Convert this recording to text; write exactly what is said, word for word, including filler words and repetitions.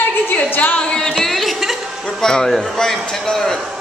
Get you a job here, dude. We're buying, Oh, yeah. We're buying ten dollar.